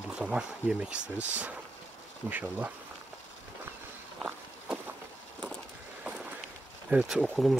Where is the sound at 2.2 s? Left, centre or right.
Right.